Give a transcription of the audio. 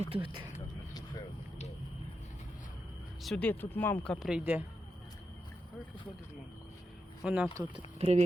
Тут. Сюди тут мамка прийде. Хай посадить мамку. Вона тут привикла.